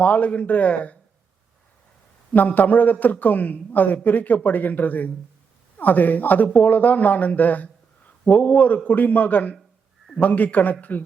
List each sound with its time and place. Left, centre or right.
0.0 s speech: left
2.5 s speech: left